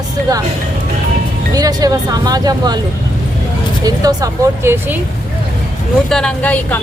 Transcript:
వీరశైవ సమాజం వాళ్ళు ఎంతో సపోర్ట్ చేసి నూతనంగా ఈ